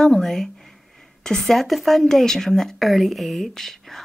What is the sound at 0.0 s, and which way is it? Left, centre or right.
Speech, centre.